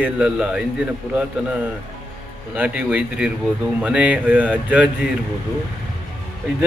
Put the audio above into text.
ಅಲ್ಲ, ಹಿಂದಿನ ಪುರಾತನ ನಾಟಿ ವೈದ್ಯರು ಇರ್ಬೋದು, ಮನೆ ಅಜ್ಜ ಅಜ್ಜಿ ಇರ್ಬೋದು.